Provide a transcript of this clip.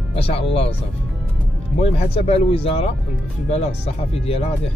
ما شاء الله وصافي. المهم حسب الوزارة في البلاغ الصحفي ديالها غادي.